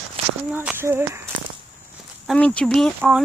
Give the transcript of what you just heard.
I'm not sure. I mean, to be honest.